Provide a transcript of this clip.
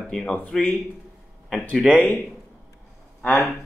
1703 and today. And